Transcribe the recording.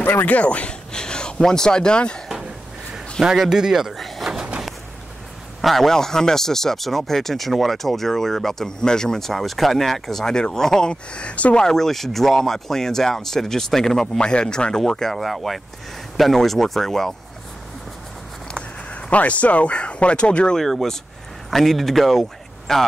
There we go. One side done. Now I gotta do the other. All right, well, I messed this up, so don't pay attention to what I told you earlier about the measurements I was cutting at, because I did it wrong. This is why I really should draw my plans out instead of just thinking them up in my head and trying to work out of that way. Doesn't always work very well. All right, so what I told you earlier was I needed to go